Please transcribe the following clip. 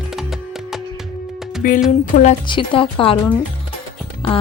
Balloon ফোলাচ্ছি তার কারণ।